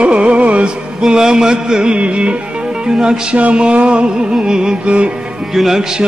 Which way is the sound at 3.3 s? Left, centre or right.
Right.